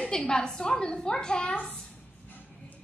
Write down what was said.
Anything about a storm in the forecast.